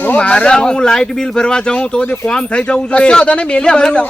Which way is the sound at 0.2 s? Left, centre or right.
Centre.